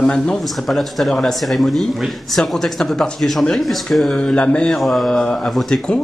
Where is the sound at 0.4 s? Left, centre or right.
Centre.